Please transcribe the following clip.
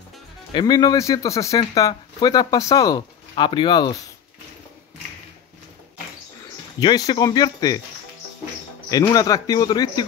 En 1960 fue traspasado a privados y hoy se convierte en un atractivo turístico.